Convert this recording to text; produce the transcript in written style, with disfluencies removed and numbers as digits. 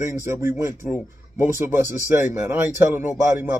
Things that we went through, most of us would say, man, I ain't telling nobody my